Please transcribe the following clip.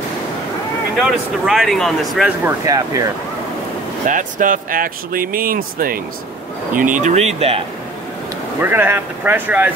If you notice the writing on this reservoir cap here, that stuff actually means things. You need to read that. We're going to have to pressurize